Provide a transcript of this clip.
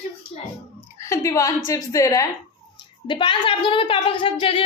दीवान chips दे रहा है। दीपांश आप दोनों भी पापा के साथ जल्दी।